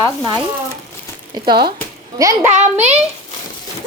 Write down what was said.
Nay? Ito? Yan, dami!